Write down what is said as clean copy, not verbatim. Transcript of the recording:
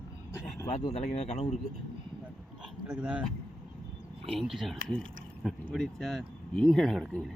பார்த்து தலைக்கு மேலே கனவு இருக்கு. கிடக்குதா? எங்கிட்ட கிடக்கு? ஓடிடுச்சா? எங்கே கிடக்குங்க?